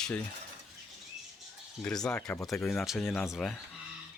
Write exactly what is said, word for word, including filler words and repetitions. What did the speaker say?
Dzisiaj gryzaka, bo tego inaczej nie nazwę.